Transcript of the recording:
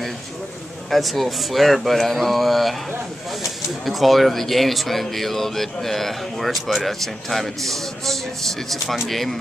It adds a little flair, but I know the quality of the game is going to be a little bit worse, but at the same time, it's a fun game.